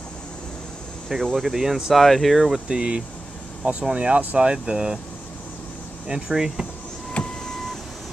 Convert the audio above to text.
Take a look at the inside here with the, also on the outside, the entry.